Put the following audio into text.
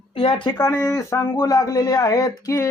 या ठिकाणी सांगू लागलेले आहेत की.